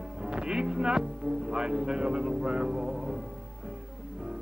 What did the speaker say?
Each night I say a little prayer for.